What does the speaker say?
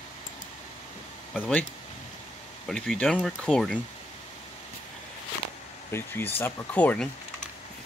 By the way, but if you're done recording, but if you stop recording,